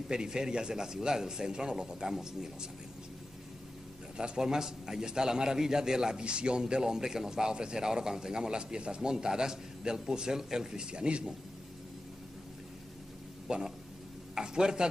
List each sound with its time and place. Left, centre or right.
0.1 s a man's voice: centre
4.2 s a man's voice: centre
6.2 s a man's voice: right
13.5 s speech: centre